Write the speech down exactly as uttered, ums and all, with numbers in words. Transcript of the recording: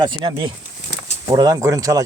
Sinem bir buradan görüntü alacağım.